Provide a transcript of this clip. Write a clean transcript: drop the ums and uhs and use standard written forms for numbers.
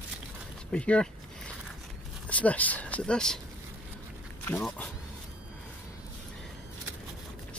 It's right here. It's this. Is it this? No.